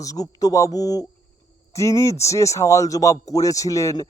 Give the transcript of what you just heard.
দাশগুপ্তবাবু তিনি যে সওয়াল জবাব করেছিলেন।